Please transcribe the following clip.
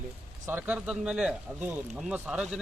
ಸರ್ಕಾರದ ಮೇಲೆ ಅದು ನಮ್ಮ ಸಾರ್ವಜನಿಕ.